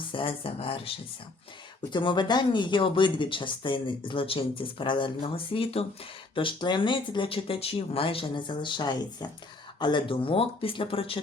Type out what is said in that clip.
Все завершиться. У цьому виданні є обидві частини «Злочинці з паралельного світу», тож таємниць для читачів майже не залишається. Але думок після прочитання.